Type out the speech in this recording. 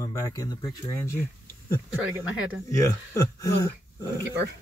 Back in the picture, Angie. Try to get my head in. Yeah. Well, keep our.